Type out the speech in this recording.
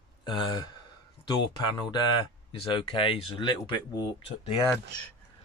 Door panel there is okay, it's a little bit warped at the edge.